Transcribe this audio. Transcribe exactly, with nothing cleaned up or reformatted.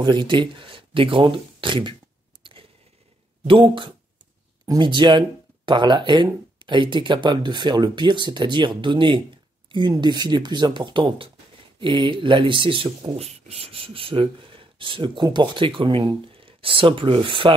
Vérité des grandes tribus. Donc, Midian, par la haine, a été capable de faire le pire, c'est-à-dire donner une des filles les plus importantes et la laisser se, se, se, se comporter comme une simple femme.